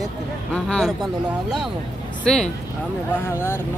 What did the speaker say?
Ajá. Pero cuando los hablamos. Sí. Ah, me vas a dar, no.